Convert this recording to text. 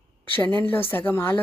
క్షణంలో సగం.